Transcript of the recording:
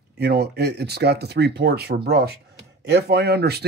You know, it's got the three ports for brush. If I understand.